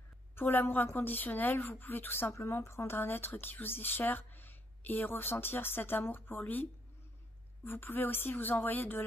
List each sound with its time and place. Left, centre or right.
0.4 s speech: left
2.5 s speech: left